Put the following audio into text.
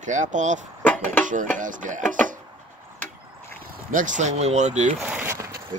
Cap off, make sure it has gas. Next thing we want to do is